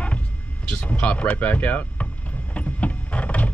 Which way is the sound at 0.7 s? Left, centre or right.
Left.